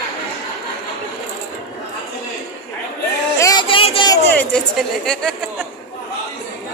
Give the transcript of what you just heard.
এই যে, এই যে, এই যে, এই যে ছেলে।